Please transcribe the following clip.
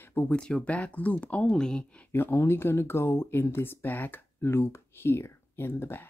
But with your back loop only, you're only going to go in this back loop here in the back.